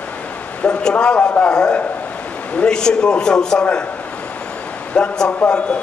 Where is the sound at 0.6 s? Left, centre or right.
Left.